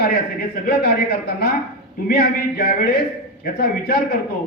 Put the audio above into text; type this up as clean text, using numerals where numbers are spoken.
कार्य असेल, हे सगळं कार्य करताना तुम्ही आम्ही ज्यावेळेस याचा विचार करतो.